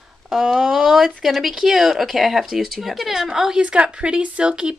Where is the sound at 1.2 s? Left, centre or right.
Centre.